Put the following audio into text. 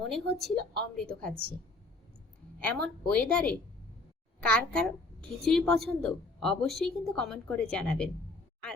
মনে হচ্ছিল অমৃত খাচ্ছি। এমন ওয়েদারে কার কার খিচুড়ি পছন্দ অবশ্যই কিন্তু কমেন্ট করে জানাবেন। আর